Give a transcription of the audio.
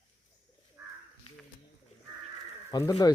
12 വയസ്സ്.